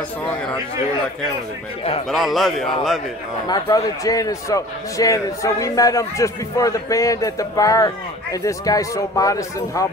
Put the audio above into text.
Song, and I just do what I can with it, man. But I love it. I love it. My brother Shannon, so we met him just before the band at the bar, and this guy's so modest and humble.